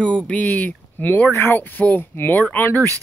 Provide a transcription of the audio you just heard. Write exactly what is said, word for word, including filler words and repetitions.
To be more helpful, more understanding.